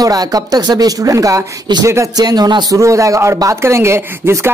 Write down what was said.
हो रहा है, कब तक सभी स्टूडेंट का स्टेटस चेंज होना शुरू हो जाएगा। और बात करेंगे जिसका।